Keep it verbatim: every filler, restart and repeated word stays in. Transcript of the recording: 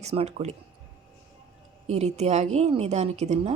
Mix ಮಾಡ್ಕೊಳ್ಳಿ. ಈ ರೀತಿಯಾಗಿ ನಿಧಾನಕ್ಕೆ ಇದನ್ನು.